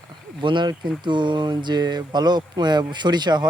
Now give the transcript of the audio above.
বোনার কিন্তু যে ভালো সরিষা হয়।